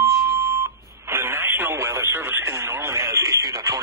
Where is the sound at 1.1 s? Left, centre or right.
Right.